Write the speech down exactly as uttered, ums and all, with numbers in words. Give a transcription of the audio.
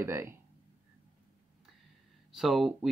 A. So we